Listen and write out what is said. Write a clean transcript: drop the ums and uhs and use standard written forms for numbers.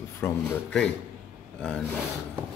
From the tray and.